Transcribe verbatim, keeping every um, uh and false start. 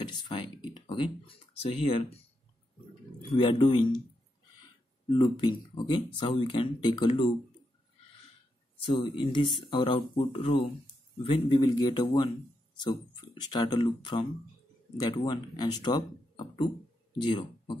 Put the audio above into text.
Satisfy it. Okay, so here we are doing looping. Okay, so how we can take a loop. So in this our output row, when we will get a one, so start a loop from that one and stop up to zero. Okay.